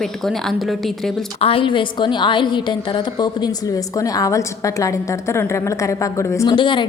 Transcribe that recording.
పెట్టుకొని అందులో tea tables oil వేసుకొని, ఆయిల్ హీట్ అయిన తర్వాత పోపు దినుసులు వేసుకొని, ఆవాలు చిట్పట్లాడిన తర్వాత 2 రెమ్మల కరివేపాకు కూడా వేసుకొని ముందుగా.